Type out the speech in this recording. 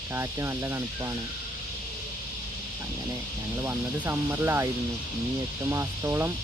കാറ്റ് നല്ല തണുപ്പാണ്. അങ്ങനെ ഞങ്ങൾ വന്നത് സമ്മറിലായിരുന്നു. ഇനി 8 മാസത്തോളം.